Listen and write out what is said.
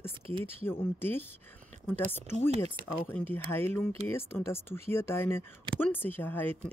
Es geht hier um dich und dass du jetzt auch in die Heilung gehst und dass du hier deine Unsicherheiten